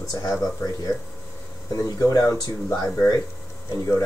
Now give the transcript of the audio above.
I have up right here. And then you go down to library and you go